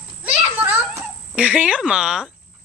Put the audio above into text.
Grandma. Grandma.